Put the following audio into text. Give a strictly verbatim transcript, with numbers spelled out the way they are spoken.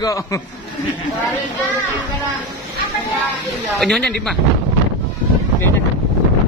Kok. Nyonya di mana? Nyonya.